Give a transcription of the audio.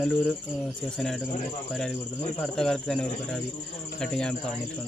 പുനലൂർ സ്റ്റേഷനായിട്ട് നമ്മൾ പരാതി കൊടുക്കുന്നു. ഇപ്പോൾ അടുത്ത കാലത്ത് തന്നെ ഒരു പരാതി ആയിട്ട് ഞാൻ പറഞ്ഞിട്ടുണ്ട്.